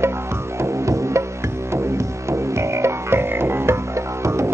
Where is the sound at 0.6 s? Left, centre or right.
Right.